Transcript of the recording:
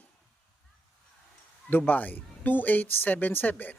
Dubai 2877.